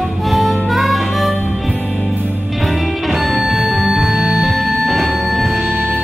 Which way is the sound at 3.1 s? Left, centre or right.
Centre.